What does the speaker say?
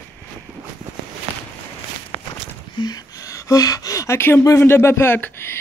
I can't breathe in the backpack.